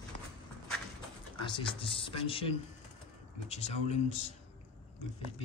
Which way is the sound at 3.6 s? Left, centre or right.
Centre.